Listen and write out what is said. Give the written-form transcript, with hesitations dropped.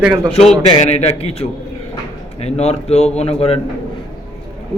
দেখেন দর্শক। চোখ দেখেন, এটা কি চোখ? এই নর তো মনে করেন।